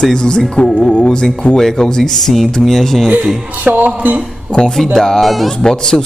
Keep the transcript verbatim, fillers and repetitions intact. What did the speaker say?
Vocês usem, cu, usem cueca, usem cinto, minha gente. Short. Convidados, bota seu.